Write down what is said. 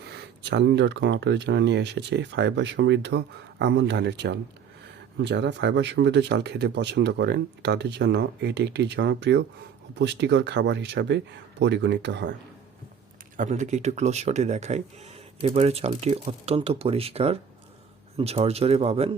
চালনি.com আপনাদের জন্য নিয়ে এসেছে ফাইবার সমৃদ্ধ আমন ধানের চাল। যারা ফাইবার সমৃদ্ধ চাল খেতে পছন্দ করেন তাদের জন্য এটি একটি জনপ্রিয় ও পুষ্টিকর খাবার হিসাবে পরিগণিত হয়। আপনাদেরকে একটু ক্লোজ শটে দেখাই। এবারে চালটি অত্যন্ত পরিষ্কার, ঝরঝরে পাবেন।